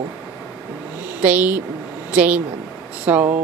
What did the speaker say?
Damon. So.